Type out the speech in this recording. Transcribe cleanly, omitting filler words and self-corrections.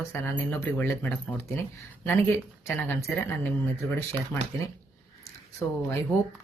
ನಾನು ಇನ್ನೊಬ್ರಿಗೆ ಒಳ್ಳೇದು ಮಾಡೋಕ್ಕೆ ನೋಡ್ತೀನಿ. ನನಗೆ ಚೆನ್ನಾಗಿ ಅನ್ಸಿದ್ರೆ ನಾನು ನಿಮ್ಮ ಎದುರುಗಡೆ ಶೇರ್ ಮಾಡ್ತೀನಿ. So I hope.